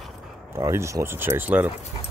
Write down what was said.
Oh, he just wants to chase. Let him.